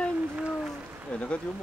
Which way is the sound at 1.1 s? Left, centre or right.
Left.